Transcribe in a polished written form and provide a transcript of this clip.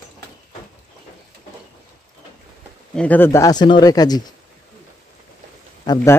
Enkate da seno re kaji. Ar